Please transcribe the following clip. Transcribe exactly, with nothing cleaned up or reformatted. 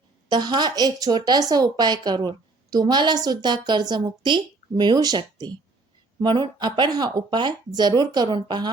तर हा एक छोटासा उपाय करून तुम्हाला सुद्धा कर्जमुक्ती मिळू शकते. म्हणून आपण हा उपाय जरूर करून पहा.